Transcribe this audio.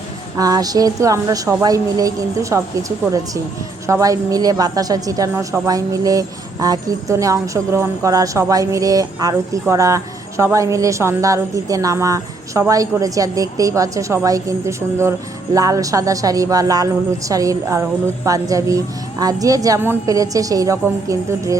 সেহেতু আমরা সবাই মিলেই কিন্তু সব কিছু করেছি। সবাই মিলে বাতাসা ছিটানো, সবাই মিলে কীর্তনে অংশগ্রহণ করা, সবাই মিলে আরতি করা, সবাই মিলে সন্ধ্যা আরতিতে নামা, সবাই করেছে। আর দেখতেই পাচ্ছ সবাই কিন্তু সুন্দর লাল সাদা শাড়ি বা লাল হলুদ শাড়ি আর হলুদ পাঞ্জাবি, আর যে যেমন পেরেছে সেই রকম কিন্তু ড্রেস।